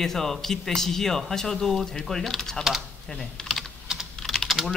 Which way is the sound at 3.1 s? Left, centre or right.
Centre.